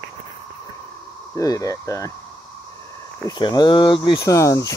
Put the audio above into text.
Look at that thing. There's some ugly sons.